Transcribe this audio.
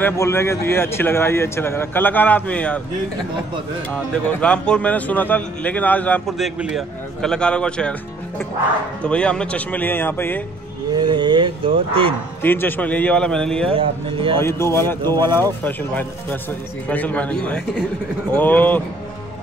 बोल रहे हैं कि ये अच्छी लग रहा है, ये अच्छा लग रहा है। कलाकार आदमी है यार, ये इनकी मोहब्बत है। हाँ देखो, रामपुर मैंने सुना था, लेकिन आज रामपुर देख भी लिया, कलाकारों का शहर। तो भैया हमने चश्मे लिए यहाँ पे, ये 1 2 3, तीन चश्मे लिए। ये वाला मैंने लिया है, आपने लिया, और ये दो वाला फैसल भाई ने लिया है। और।